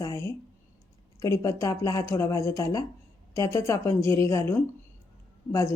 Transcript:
आहे. कढीपत्ता आपला हा थोडा भाजत आला, त्यातच आपण जिरे घालून भाजून.